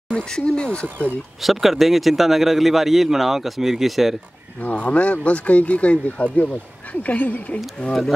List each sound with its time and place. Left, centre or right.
0.1 s speech: centre
1.4 s speech: centre
4.6 s speech: left